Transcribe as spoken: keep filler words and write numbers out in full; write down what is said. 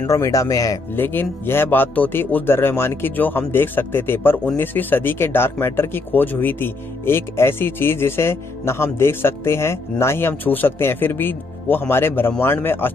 Andromeda में है। लेकिन यह बात तो थी उस द्रव्यमान की जो हम देख सकते थे, पर उन्नीसवीं सदी के डार्क मैटर की खोज हुई थी, एक ऐसी चीज जिसे न हम देख सकते हैं न ही हम छू सकते हैं, फिर भी वो हमारे ब्रह्मांड में।